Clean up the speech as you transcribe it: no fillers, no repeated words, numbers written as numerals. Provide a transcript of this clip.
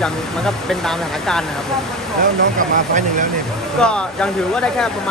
มันก็เป็นตามสถานการณ์นะครับผม แล้วน้องกลับมาไฟต์หนึ่งแล้วเนี่ย ก็ยังถือว่าได้แค่ประมาณ